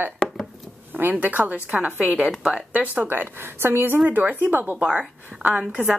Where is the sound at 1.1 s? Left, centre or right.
Right.